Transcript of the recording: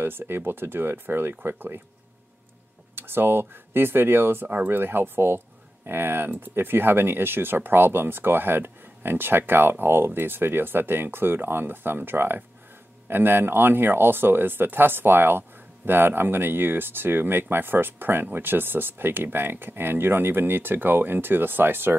Was able to do it fairly quickly. So these videos are really helpful, and if you have any issues or problems, go ahead and check out all of these videos that they include on the thumb drive. And then on here also is the test file that I'm going to use to make my first print, which is this piggy bank. And you don't even need to go into the slicer.